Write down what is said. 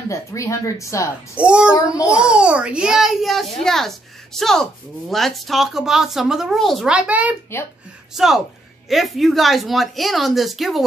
To 300 subs. Or more. Yeah, yes, yes. So, let's talk about some of the rules, right, babe? Yep. So, if you guys want in on this giveaway,